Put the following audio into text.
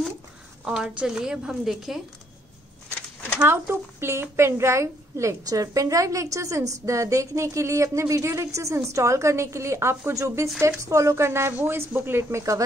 और चलिए अब हम देखें how to play pendrive lecture. Pendrive lectures देखने के लिए, अपने video lectures install करने के लिए आपको जो भी स्टेप्स फॉलो करना है वो इस बुकलेट में कवर।